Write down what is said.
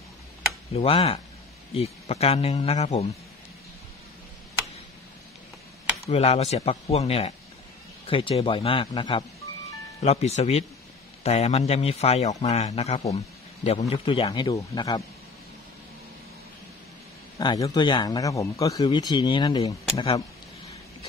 หรือว่าอีกประการหนึ่งนะครับผม เวลาเราเสียบปลั๊กพ่วงเนี่ยแหละ เคยเจอบ่อยมากนะครับ เราปิดสวิตช์แต่มันยังมีไฟออกมานะครับผม เดี๋ยวผมยกตัวอย่างให้ดูนะครับ ยกตัวอย่างนะครับผมก็คือวิธีนี้นั่นเองนะครับ